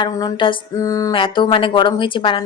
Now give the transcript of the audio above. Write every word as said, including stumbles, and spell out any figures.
আর উনুনটা এত মানে গরম হয়েছে বারান্দা।